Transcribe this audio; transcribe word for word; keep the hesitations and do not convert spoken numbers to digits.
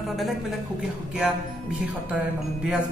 বেলেগ বেলেগ সুকীয়া সুকীয়া বিশেষত্বৰে মানে বিৰাজ।